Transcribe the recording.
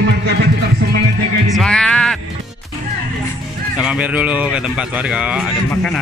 Martabat tetap semangat, jaga diri. Semangat. Kita mampir dulu ke tempat warga, ada makanan.